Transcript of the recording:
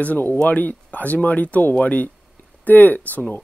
ーズの終わり、始まりと終わりで、その。